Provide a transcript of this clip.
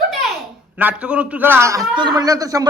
नाटकं करून तू जरा हसतोच म्हणल्यानंतर 100.